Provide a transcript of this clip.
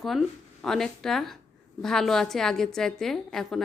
এখন অনেকটা ভালো আছে আগের চাইতে। এখন।